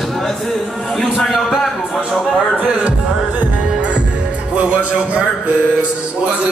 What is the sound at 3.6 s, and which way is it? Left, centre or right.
Music, right.